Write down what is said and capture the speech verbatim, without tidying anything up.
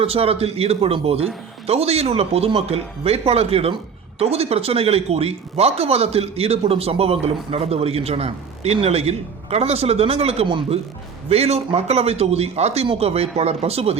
பிரச்சாரத்தில் ஈடுபடும் போது தொகுதியில் உள்ள பொதுமக்கள் வேட்பாளர்களிடம் தொகுதி பிரச்சனைகளை கூறி வாக்குவாதத்தில் ஈடுபடும் சம்பவங்களும் நடந்து வருகின்றன. இந்நிலையில் கடந்த சில தினங்களுக்கு முன்பு வேலூர் மக்களவை தொகுதி அதிமுக வேட்பாளர் பசுபதி.